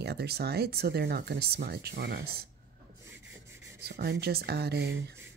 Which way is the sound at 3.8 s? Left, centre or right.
Right.